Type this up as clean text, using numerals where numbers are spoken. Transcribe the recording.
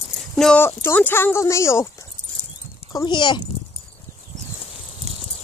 No, don't tangle me up. Come here.